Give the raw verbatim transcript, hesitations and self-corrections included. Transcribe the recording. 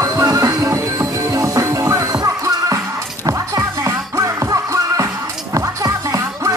Watch out now. Watch out now.